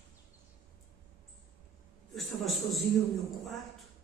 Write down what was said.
Eu estava sozinho no meu quarto.